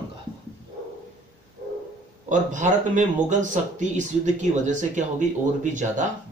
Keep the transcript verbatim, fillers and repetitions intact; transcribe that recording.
और भारत में मुगल शक्ति इस युद्ध की वजह से क्या होगी, और भी ज्यादा।